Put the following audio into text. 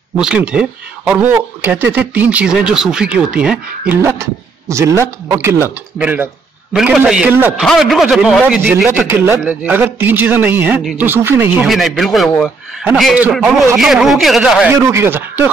मुस्लिम थे और वो कहते थे तीन चीजें जो सूफी की होती हैं, इल्लत, जिल्लत और किल्लत। बिल्कुल सही है। किल्लत, हाँ बिल्कुल, जिल्लत, किल्लत, अगर तीन चीजें नहीं है तो सूफी नहीं है। सूफी नहीं, बिल्कुल वो है ना। ये रूह की ग़िज़ा है, ये रूह की ग़िज़ा। तो।